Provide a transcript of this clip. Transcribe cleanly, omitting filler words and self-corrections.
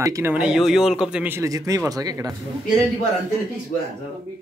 किनभने यो world cup चाहिँ मेसीले जित्नै पर्छ क्या केटा। पेनल्टी पऱ्यो भने त्यसले फिक्स गोल हान्छ।